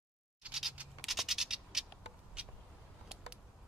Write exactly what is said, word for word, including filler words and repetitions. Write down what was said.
(no speech)